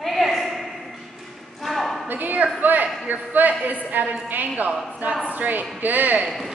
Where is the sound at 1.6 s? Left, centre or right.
Centre.